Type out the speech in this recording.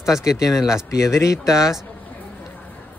Estas que tienen las piedritas.